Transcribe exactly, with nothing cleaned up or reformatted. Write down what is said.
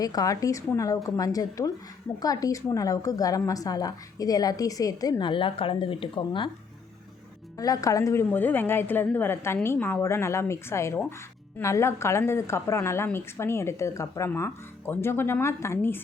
கால் teaspoon அளவுக்கு மஞ்சள்தூள், முக்கால் டீஸ்பூன் அளவுக்கு கரம் மசாலா, இது எல்லாத்தையும் சேர்த்து நல்லா கலந்து விட்டுக்கோங்க. நல்லா கலந்து விடும்போது வெங்காயத்துலேருந்து வர தண்ணி மாவோட நல்லா மிக்ஸ் ஆயிரும். நல்லா கலந்ததுக்கப்புறம், நல்லா மிக்ஸ் பண்ணி எடுத்ததுக்கப்புறமா கொஞ்சம் கொஞ்சமாக தண்ணி.